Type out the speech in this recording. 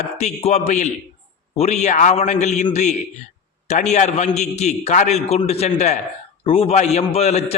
அத்திக்கோம்பையில் உரிய ஆவணங்கள் இன்றி தனியார் வங்கிக்கு காரில் கொண்டு சென்ற ரூபாய் 80 லட்சம்.